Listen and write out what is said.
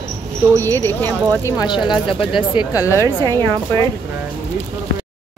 तो ये देखें, बहुत ही माशाल्लाह ज़बरदस्त से कलर्स हैं यहाँ पर।